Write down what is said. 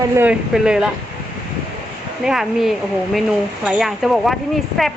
ไปเลยไปเลยละ นี่ค่ะ มีโอ้โหเมนูหลายอย่างจะบอกว่าที่นี่แซ่บ